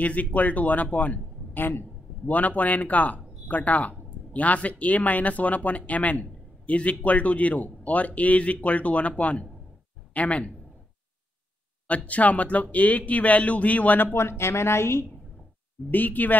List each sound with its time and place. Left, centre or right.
0.0 s a man's voice: left
12.1 s speech: left
14.1 s speech: left
15.9 s speech: left